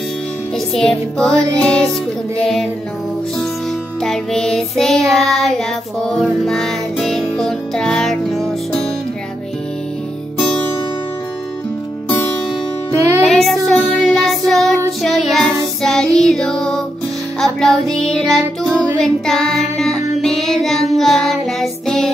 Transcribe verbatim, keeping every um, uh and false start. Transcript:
Es tiempo de escondernos, tal vez sea la forma de encontrarnos otra vez. Pero son las ocho y has salido a aplaudir a tu ventana, me dan ganas de.